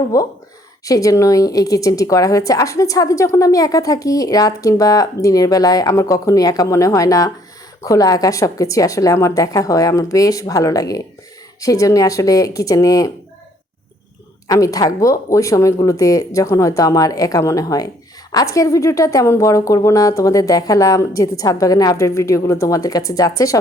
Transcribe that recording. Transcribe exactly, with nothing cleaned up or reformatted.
করব, সেই জন্যই এই কিচেনটি করা হয়েছে। আসলে ছাদে যখন আমি একা থাকি, রাত কিংবা দিনের বেলায়, আমার কখনোই একা মনে হয় না। খোলা আকাশ সব কিছু আসলে আমার দেখা হয়, আমার বেশ ভালো লাগে। সেই জন্যে আসলে কিচেনে আমি থাকবো ওই সময়গুলোতে যখন হয়তো আমার একা মনে হয়। আজকের ভিডিওটা তেমন বড় করব না, তোমাদের দেখালাম যেহেতু ছাদ বাগানের আপডেট ভিডিওগুলো তোমাদের কাছে যাচ্ছে। সব।